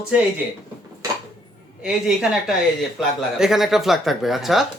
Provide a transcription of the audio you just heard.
হচ্ছে এই যে এখানে একটা এই যে প্লাগ লাগাবে। এখানে একটা প্লাগ থাকবে, আচ্ছা।